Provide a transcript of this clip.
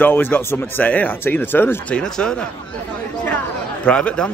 Always got something to say. Hey, Tina Turner, Tina Turner. Private dancer.